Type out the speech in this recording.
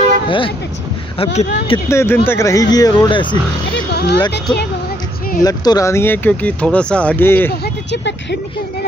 है। अब कितने दिन तक रहेगी ये रोड ऐसी? लग तो रहा नहीं है क्योंकि थोड़ा सा आगे बहुत अच्छे पत्थर निकलने।